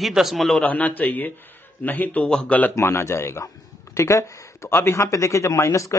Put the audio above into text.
दशमलव रहना चाहिए, नहीं तो वह गलत माना जाएगा। ठीक है, तो अब यहाँ पे देखिए जब माइनस।